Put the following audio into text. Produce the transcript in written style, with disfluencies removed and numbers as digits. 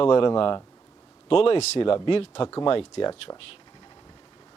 Dolayısıyla bir takıma ihtiyaç var.